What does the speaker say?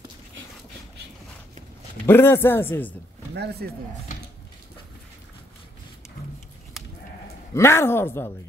Bir narsani sezdim. Nimani sezdingiz? Narx arzonligi.